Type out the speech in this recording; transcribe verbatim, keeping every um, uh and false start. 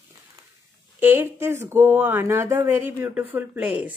Eighth is Goa, another very beautiful place.